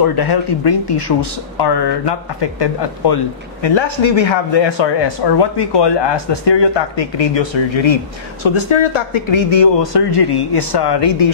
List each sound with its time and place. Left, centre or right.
0.0 s speech: left